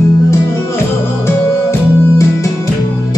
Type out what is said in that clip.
(no speech)